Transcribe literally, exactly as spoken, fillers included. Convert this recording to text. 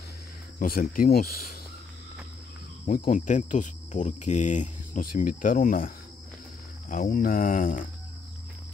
Nos sentimos muy contentos porque nos invitaron a, a una.